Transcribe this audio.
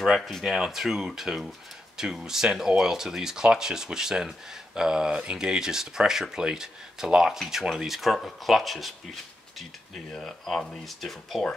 Directly down through to send oil to these clutches, which then engages the pressure plate to lock each one of these clutches on these different ports.